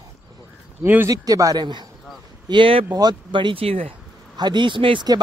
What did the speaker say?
Music के बारे में। ये बहुत बड़ी चीज़ है। हदीस में इसके।